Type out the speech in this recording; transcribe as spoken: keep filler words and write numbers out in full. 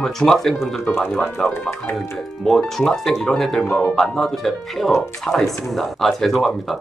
중학생분들도 많이 만나고 막 하는데 뭐 중학생 이런 애들 뭐 만나도 제가 패요. 살아 있습니다. 아, 죄송합니다.